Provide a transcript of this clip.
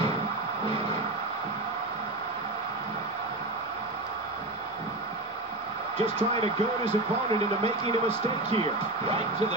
Just trying to goad his opponent into making a mistake here. Right to the